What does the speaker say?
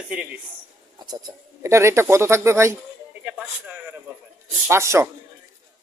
Three piece. আচ্ছা আচ্ছা, এটা রেটটা কত থাকবে ভাই? এটা 500 টাকা করে পড়বে। 500।